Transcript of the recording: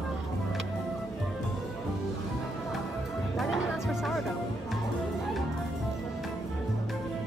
Why didn't you ask for sourdough?